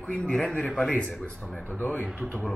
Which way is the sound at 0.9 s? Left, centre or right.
Left.